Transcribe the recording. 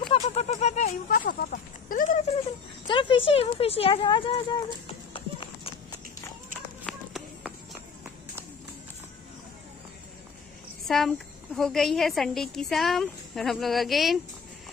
पापा पापा पापा पापा पापा, चलो चलो चलो चलो चलो, फिशी वो फिशी, आ जाओ आ जाओ आ जाओ। शाम हो गई है, संडे की शाम, और हम लोग अगेन।